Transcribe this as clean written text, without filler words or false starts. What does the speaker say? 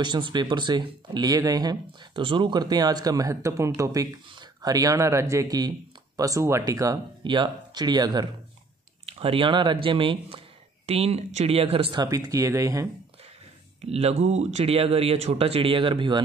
Questions paper से लिए गए हैं। तो शुरू करते हैं आज का महत्वपूर्ण टॉपिक, हरियाणा राज्य की पशु वाटिका या चिड़ियाघर। हरियाणा राज्य में 3 चिड़ियाघर स्थापित किए गए हैं। लघु चिड़ियाघर या छोटा चिड़ियाघर भिवानी।